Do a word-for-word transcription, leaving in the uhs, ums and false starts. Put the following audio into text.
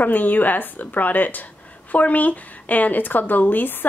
From the U S brought it for me, and it's called the Lisa.